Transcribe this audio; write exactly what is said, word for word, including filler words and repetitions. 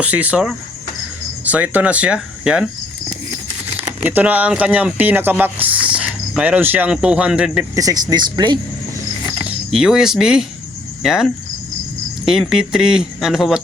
Processor. So ito na siya. Yan. Ito na ang kanyang pinaka-box. Mayroon siyang two hundred fifty-six display, U S B, yan, M P three, ano pa ba?